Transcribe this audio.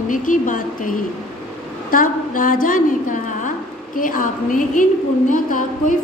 की बात कही। तब राजा ने कहा कि आपने इन पुण्य का कोई।